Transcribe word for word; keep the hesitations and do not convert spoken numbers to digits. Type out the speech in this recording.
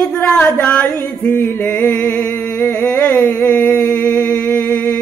ନିଦ୍ରା ଯାଇଥିଲେ।